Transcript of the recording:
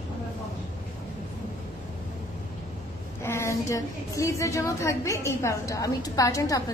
And sleeves এর জন্য থাকবে এই প্যানেলটা। আমি একটু প্যাটার্নটা আপনাদের।